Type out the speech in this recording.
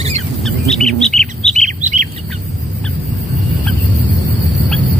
(no speech)